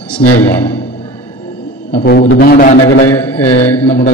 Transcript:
സ്നേഹമാണ്. അപ്പോൾ ഒരുപാട് ആനകളെ നമ്മുടെ